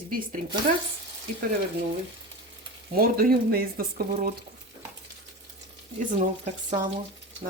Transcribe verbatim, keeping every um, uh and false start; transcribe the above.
Бістренько раз і перевернули. Мордою вниз на сковородку. І знов так само.